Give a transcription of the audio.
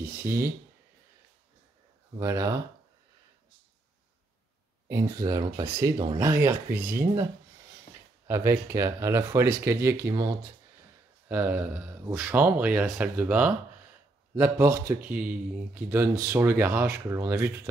Ici, voilà. Et nous allons passer dans l'arrière-cuisine avec à la fois l'escalier qui monte aux chambres et à la salle de bain, la porte qui donne sur le garage que l'on a vu tout